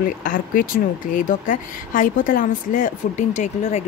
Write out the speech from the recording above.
arcuate nuclei, ഇതൊക്കെ ഹൈപ്പോതലാമസിൽ food ഇൻടേക്കിൽ.